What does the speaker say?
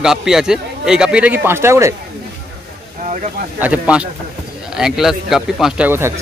গাপ্পি আছে, এই গাপ্পিটা কি 5 টাকা করে? আচ্ছা, এক গ্লাস গাপ্পি 5 টাকা করে থাকছে।